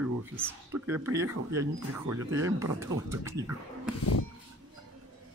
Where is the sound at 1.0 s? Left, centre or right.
Centre.